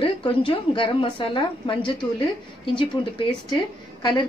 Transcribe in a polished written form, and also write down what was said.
கொஞ்சம் கரம் மசாலா, மஞ்சத்தூள், இஞ்சி பூண்டு பேஸ்ட்டு, கலர்.